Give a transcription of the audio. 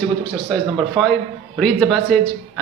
Go to exercise number 5. Read the passage.